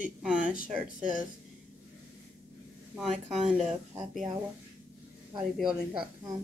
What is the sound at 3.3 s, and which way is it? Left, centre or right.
Speech, centre.